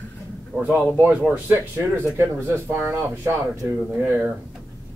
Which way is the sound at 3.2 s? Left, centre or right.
Right.